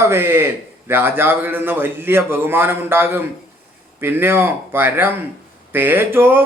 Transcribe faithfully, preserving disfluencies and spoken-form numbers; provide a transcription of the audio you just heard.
വേൽ, രാജാവിൽ നിന്ന് വലിയ ബഹുമാനമുണ്ടാകും. പിന്നെയോ പരം തേജോ.